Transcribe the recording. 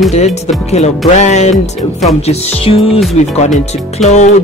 The Pokello brand, from just shoes, we've gone into clothes.